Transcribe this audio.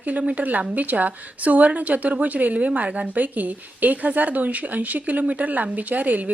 Kilometre लांबीच्या सुवर्ण चतुर्भुज रेल्वे मार्गांपैकी 1280 किलोमीटर लांबीच्या रेल्वे.